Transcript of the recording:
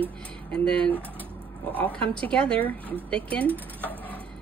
And then will all come together and thicken.